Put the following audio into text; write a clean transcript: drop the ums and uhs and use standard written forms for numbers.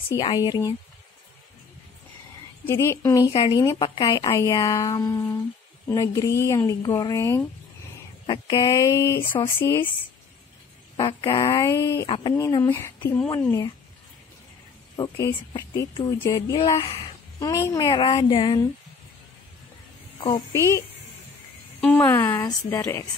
Si airnya. Jadi mie kali ini pakai ayam negeri yang digoreng, pakai sosis, pakai apa nih namanya, timun ya. Oke, seperti itu. Jadilah mie merah dan kopi emas dari.